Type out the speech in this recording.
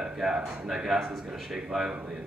That gas, and that gas is going to shake violently and